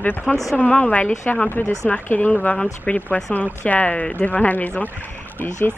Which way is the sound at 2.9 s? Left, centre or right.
Left.